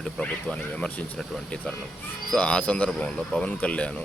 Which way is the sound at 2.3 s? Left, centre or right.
Centre.